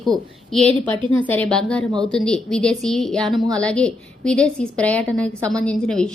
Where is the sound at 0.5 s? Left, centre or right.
Centre.